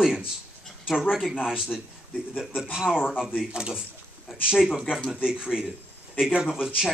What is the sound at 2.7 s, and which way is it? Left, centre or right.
A man's voice, centre.